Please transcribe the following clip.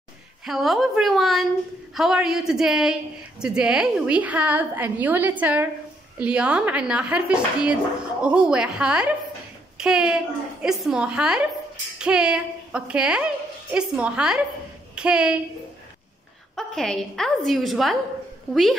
Hello everyone, how are you today? Today we have a new letter. اليوم عنا حرف جديد وهو حرف K. اسمه حرف K. Okay? اسمه حرف K. Okay, as usual, we